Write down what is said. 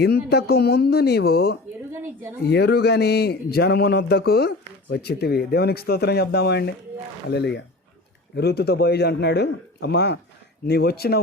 ఇంతకు ముందు నీవు ఎరుగని జనమునొద్దకు వచ్చితివి. దేవునికి స్తోత్రం చెప్దామా అండి? హల్లెలూయా. రూతుతో బోయజు అంటున్నాడు, అమ్మా నీ వచ్చిన